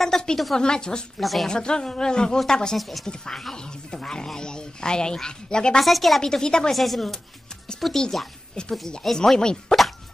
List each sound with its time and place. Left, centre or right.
0.0 s a sound: centre
0.6 s a woman's voice: left
1.2 s speech: centre
1.5 s a woman's voice: centre
2.8 s speech: centre
3.1 s speech: centre
5.8 s speech: centre
6.2 s a woman's voice: centre
6.7 s speech: centre
8.0 s a woman's voice: centre
9.0 s speech: centre